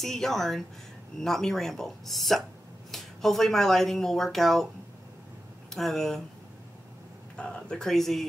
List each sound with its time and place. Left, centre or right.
0.0 s speech: centre
5.7 s speech: centre
7.3 s speech: centre